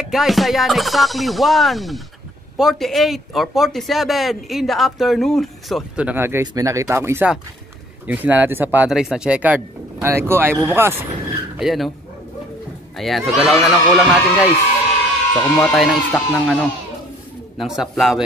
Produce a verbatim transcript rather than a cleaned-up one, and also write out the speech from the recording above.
Guys, ayan, exactly one forty-eight or forty-seven in the afternoon. So ito na nga guys, may nakita akong isa. Yung sinala natin sa fundraise na checkered. Ay ko, ay bumukas. Ayan oh. Ayan, so dalawa na lang kulang natin guys. So kumuha tayo ng stock ng ano, ng safflower.